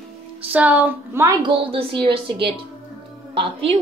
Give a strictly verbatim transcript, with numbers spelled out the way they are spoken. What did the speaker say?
So, my goal this year is to get a few.